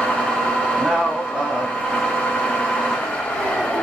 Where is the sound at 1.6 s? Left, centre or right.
Centre.